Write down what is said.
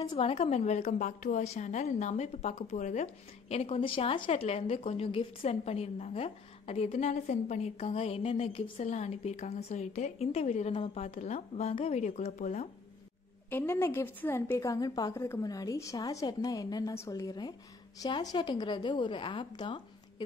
Friends, வணக்கம் and welcome back to our channel. நம்ம இப்போ பார்க்க போகிறது, எனக்கு வந்து ஷேர் சாட்லேருந்து கொஞ்சம் கிஃப்ட் சென்ட் பண்ணியிருந்தாங்க. அது எதனால சென்ட் பண்ணியிருக்காங்க, என்னென்ன கிஃப்ட்ஸ் எல்லாம் அனுப்பியிருக்காங்கன்னு சொல்லிட்டு இந்த வீடியோவில் நம்ம பார்த்துடலாம். வாங்க வீடியோக்குள்ளே போகலாம். என்னென்ன கிஃப்ட்ஸ் அனுப்பியிருக்காங்கன்னு பார்க்குறதுக்கு முன்னாடி ஷேர் சாட்னா என்னென்ன சொல்லிடுறேன். ஷேர் சாட்டுங்கிறது ஒரு ஆப் தான்.